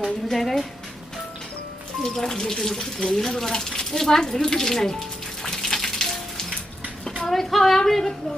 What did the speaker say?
हो जाएगा ये। एक बार धोऊंगी ना दोबारा, एक बार धोई फिर नहीं। और खाओ यार।